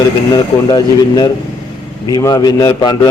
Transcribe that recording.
Binnar, Kondaji Binnar, Bhima Binnar, Pandurang.